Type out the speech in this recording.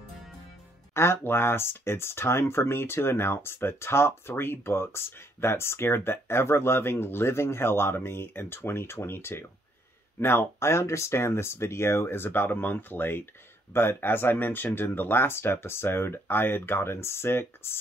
At last, it's time for me to announce the top 3 books that scared the ever-loving living hell out of me in 2022. Now, I understand this video is about a month late, but as I mentioned in the last episode, I had gotten sick,